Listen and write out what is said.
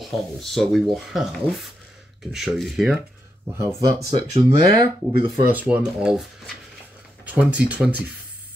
Hull. So we will have, I can show you here, we'll have that section there, will be the first one of 2024.